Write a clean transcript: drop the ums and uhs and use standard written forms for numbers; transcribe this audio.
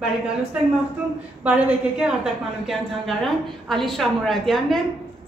Բարի գալուստ ենք մաղթում, բարև եկեք է Արտակ Մանուկյան թանգարան, Ալիշա Մուրադյանն եմ։